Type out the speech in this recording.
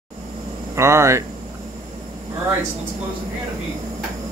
All right. All right, so let's close the canopy.